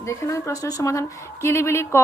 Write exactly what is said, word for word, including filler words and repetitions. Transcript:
দেখে নাও প্রশ্নের সমাধান। কিলিবিলি।